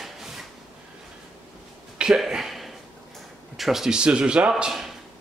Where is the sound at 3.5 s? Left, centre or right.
Centre.